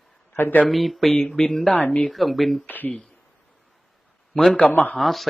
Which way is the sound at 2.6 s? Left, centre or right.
Left.